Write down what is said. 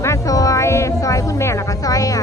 มาซอยคุณแม่แล้วก็ซอย